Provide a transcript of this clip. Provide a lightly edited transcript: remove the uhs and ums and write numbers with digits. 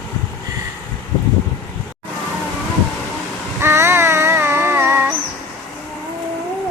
Ah.